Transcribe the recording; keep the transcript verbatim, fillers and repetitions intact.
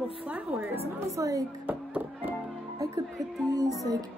Flowers, and I was like, I could put these like